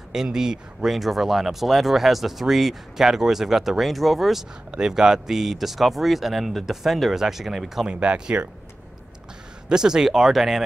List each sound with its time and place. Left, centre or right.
0.1 s speech: centre
7.9 s speech: centre
9.7 s speech: centre